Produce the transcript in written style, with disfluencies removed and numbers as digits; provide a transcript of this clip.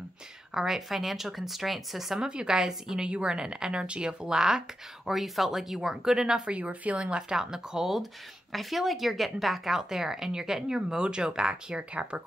All right, financial constraints. So some of you guys, you know, you were in an energy of lack, or you felt like you weren't good enough, or you were feeling left out in the cold. I feel like you're getting back out there and you're getting your mojo back here, Capricorn.